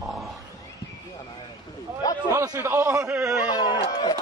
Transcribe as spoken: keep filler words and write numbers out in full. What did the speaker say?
Ota siitä, oi!